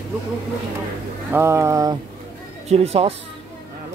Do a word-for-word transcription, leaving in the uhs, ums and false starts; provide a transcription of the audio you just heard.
Uh, chili sauce.